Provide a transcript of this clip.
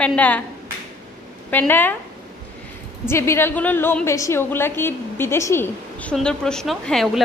Panda panda, যে বিড়ালগুলোর লোম বেশি ওগুলা কি বিদেশি? সুন্দর প্রশ্ন। হ্যাঁ, ওগুলা।